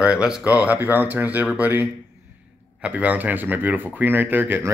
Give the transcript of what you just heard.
All right, let's go. Happy Valentine's Day, everybody. Happy Valentine's to my beautiful queen right there, getting ready.